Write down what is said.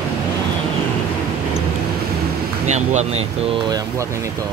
Ini yang buat nih, tuh, yang buat nih tuh.